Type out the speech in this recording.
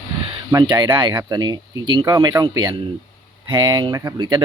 มั่นใจได้ครับตอนนี้จริงๆก็ไม่ต้องเปลี่ยนแพงนะครับ หรือจะ